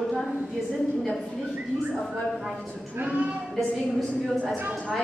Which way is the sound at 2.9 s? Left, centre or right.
Right.